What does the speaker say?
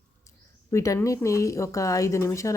వీటన్నిటిని ఒక 5 నిమిషాలు.